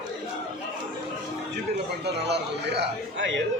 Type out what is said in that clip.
ஜிபேல பண்ணிட்டா நல்லா இருக்கும் இல்லையா? எது?